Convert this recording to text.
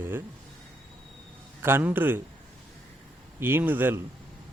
கன்று ஈனுதல்.